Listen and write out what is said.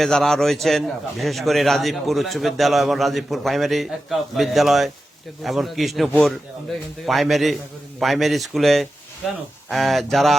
যারা রয়েছেন, বিশেষ করে রাজীবপুর উচ্চ বিদ্যালয় এবং রাজীবপুর প্রাইমারি বিদ্যালয় এবং কৃষ্ণপুর প্রাইমারি স্কুলে যারা।